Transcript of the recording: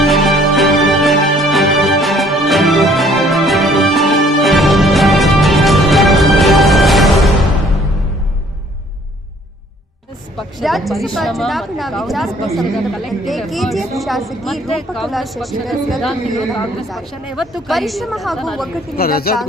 ರಾಜ್ಯಸಭಾ ಚುನಾವಣಾ ವಿಚಾರಕ್ಕೆ ಸಂಬಂಧಪಟ್ಟಂತೆ ಕೆಜಿಎಫ್ ಶಾಸಕಿ ರೂಪಕಲಾ ಶಶಿಧರ್ ಪ್ರತಿಕ್ರಿಯೆ ನೀಡಿದ್ದಾರೆ. ಪರಿಶ್ರಮ ಹಾಗೂ ಒಗ್ಗಟ್ಟಿನಿಂದ.